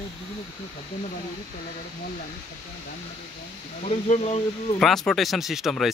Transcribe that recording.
Transportation system रहेछ।